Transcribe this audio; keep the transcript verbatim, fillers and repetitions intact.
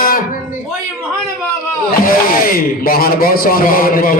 ఓయ్ మహానుభావ. మహానుభావ సోనుభావ.